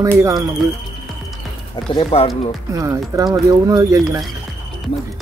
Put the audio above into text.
ഈ കാണുന്നത്. അത്രേ പാടുള്ളൂ. ആ, ഇത്ര മതിയാവുമെന്ന് വിചാരിക്കണേ. മതി.